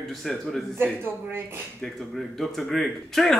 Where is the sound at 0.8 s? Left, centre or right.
Right.